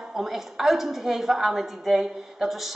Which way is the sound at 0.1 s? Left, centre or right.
Centre.